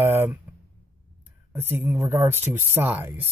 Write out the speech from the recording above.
Let's see, in regards to size.